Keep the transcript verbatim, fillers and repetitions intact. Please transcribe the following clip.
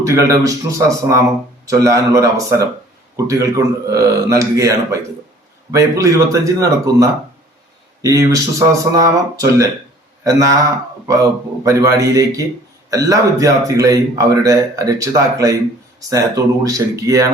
കുട്ടികളുടെ വിഷ്ണു സഹസ്രനാമം ചൊല്ലാനുള്ള ഒരു അവസരം കുട്ടികൾക്ക് ഏഹ് നൽകുകയാണ് പൈതൃകം. അപ്പൊ ഏപ്രിൽ ഇരുപത്തഞ്ചിന് നടക്കുന്ന ഈ വിഷ്ണു സഹസ്രനാമം ചൊല്ലൽ എന്ന പ- പരിപാടിയിലേക്ക് എല്ലാ വിദ്യാർത്ഥികളെയും അവരുടെ രക്ഷിതാക്കളെയും സ്നേഹത്തോടു കൂടി ക്ഷണിക്കുകയാണ്.